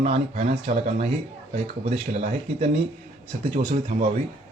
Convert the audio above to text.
आणि फायनान्स चालकांनाही एक उपदेश केलेला आहे की त्यांनी सक्तीची वसुली थांबवावी.